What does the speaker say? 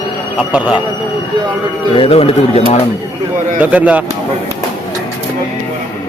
അപ്പുറത്താ. ഏതോ വണ്ടി പിടിക്കാം, നാലെണ്ണം. ഇതൊക്കെ എന്താ?